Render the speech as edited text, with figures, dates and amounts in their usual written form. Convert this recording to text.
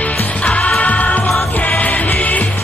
I want candy.